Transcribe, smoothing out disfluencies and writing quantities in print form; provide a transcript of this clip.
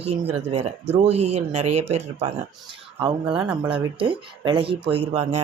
துரோகிங்கிறது வேறு. துரோகிகள் நிறைய பேர் இருப்பாங்க. அவங்களாம் நம்மளை விட்டு விலகி போயிடுவாங்க.